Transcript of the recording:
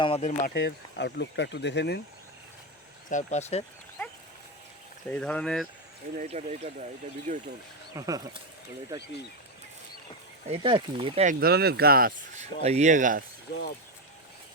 আমাদের মাঠের আউটলুকটা একটু দেখে নিন চারপাশে। তো এই ধরনের এটা ভিডিও তোর, এটা কি? এটা কি? এটা এক ধরনের গাছ, ইয়ে গাছ। জব।